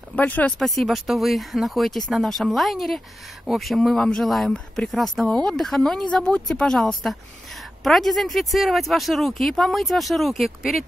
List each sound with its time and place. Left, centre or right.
0.1 s speech: left
0.6 s a woman's voice: centre